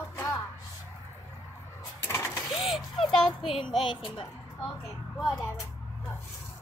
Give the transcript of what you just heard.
Oh gosh. That was pretty embarrassing, but okay, whatever.